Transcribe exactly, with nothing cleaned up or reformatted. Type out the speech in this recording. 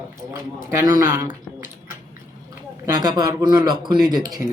কেননা টাকা পাওয়ার কোনো লক্ষণই দেখছি না।